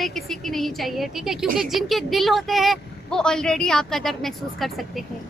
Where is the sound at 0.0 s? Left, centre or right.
Centre.